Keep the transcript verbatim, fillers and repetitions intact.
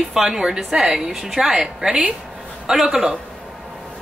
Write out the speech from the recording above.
Fun word to say. You should try it. Ready? Olokolo.